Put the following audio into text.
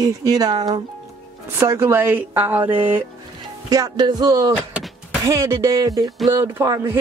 You know, circulate, all that. Got this little handy dandy glove department.